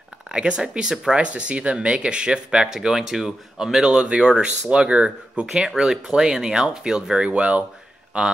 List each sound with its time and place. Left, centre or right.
0.3 s speech: right